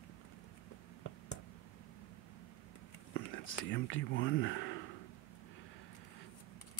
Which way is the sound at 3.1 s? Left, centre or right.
Left.